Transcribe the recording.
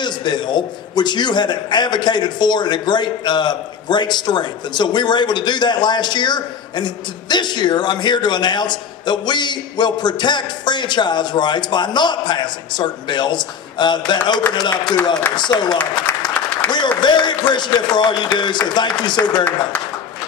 Bill, which you had advocated for at a great, great strength. And so we were able to do that last year. And this year, I'm here to announce that we will protect franchise rights by not passing certain bills that open it up to others. So we are very appreciative for all you do, so thank you so very much.